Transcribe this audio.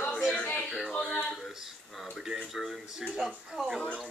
Prepare all year for this. The games early in the season, they all.